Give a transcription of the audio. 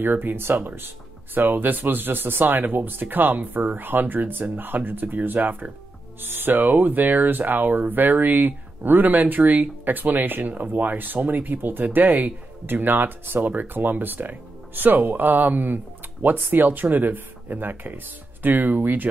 European settlers. So this was just a sign of what was to come for hundreds and hundreds of years after. So there's our very rudimentary explanation of why so many people today do not celebrate Columbus Day. So, what's the alternative in that case? Do we